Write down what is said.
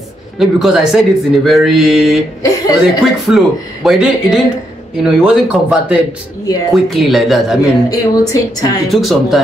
Maybe because I said it in a very, it was a quick flow, but it didn't, you know, it wasn't converted quickly like that. I mean, it will take time. It took some time.